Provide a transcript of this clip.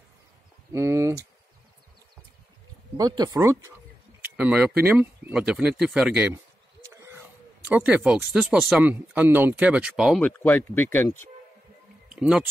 But the fruit, in my opinion, are definitely fair game. Okay, folks, this was some unknown cabbage palm with quite big and not